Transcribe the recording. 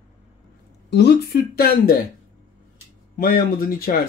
Ilık sütten de mayamızın içerisine.